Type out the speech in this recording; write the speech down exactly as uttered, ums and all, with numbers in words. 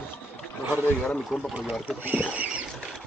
Mejor de ayudar a mi compa por ayudarte a ti.